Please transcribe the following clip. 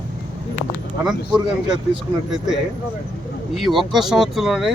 అనంతపూర్ కనుక తీసుకున్నట్లయితే ఈ ఒక్క సంవత్సరంలోనే.